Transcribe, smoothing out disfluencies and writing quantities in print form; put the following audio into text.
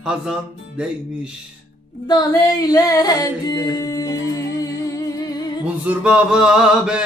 Hazan değmiş dal eyledi. Munzur Baba.